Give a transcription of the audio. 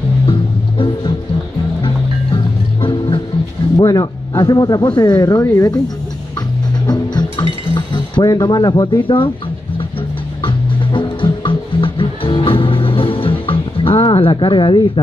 Bueno, hacemos otra pose, Rodri y Betty. Pueden tomar la fotito. Ah, la cargadita.